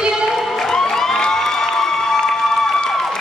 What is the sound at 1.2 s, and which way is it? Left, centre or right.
Music, centre.